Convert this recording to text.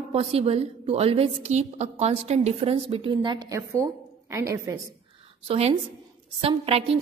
Possible to always keep a constant difference between that FO and FS. So hence some tracking.